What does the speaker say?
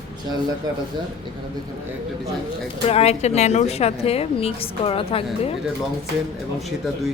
4 লাখ 8,000। এখানে দেখেন একটা ডিজাইন, আরেকটা ন্যানোর সাথে মিক্স করা থাকবে। এটা লং চেন এবং সীতা দুই।